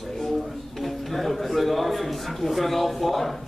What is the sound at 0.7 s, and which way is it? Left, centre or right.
Speech, centre.